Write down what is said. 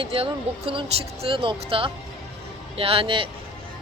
Medyanın bokunun çıktığı nokta. Yani.